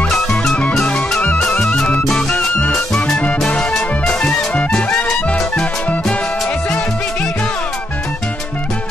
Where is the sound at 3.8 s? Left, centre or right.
Left.